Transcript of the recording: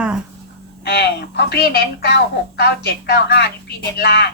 เออเพราะพี่เน้น96 97 95นี่พี่เน้นล่าง